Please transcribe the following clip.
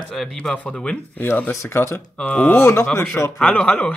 Biber for the win. Ja, beste Karte. Oh, noch eine Short Print. Hallo, hallo.